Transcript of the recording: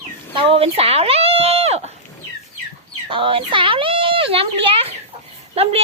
โตเป็นสาวแล้ว โตเป็นสาวแล้ว น้ำเลีย น้ำเลีย